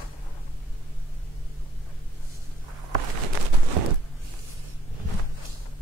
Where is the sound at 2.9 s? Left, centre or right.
Right.